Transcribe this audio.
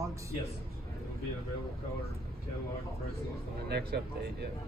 Yes, it'll be an available color catalog price list. The next update, yeah.